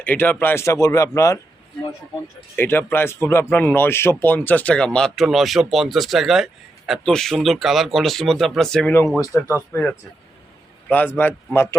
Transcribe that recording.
এটার প্রাইসটা পড়বে আপনার, 950। এটার প্রাইস পড়বে আপনার 950 টাকা। মাত্র 950 টাকায় এত সুন্দর কালার কন্ট্রাস্টের মধ্যে আপনার semi long western tops পেয়ে যাচ্ছে। প্রাইস মাত্র।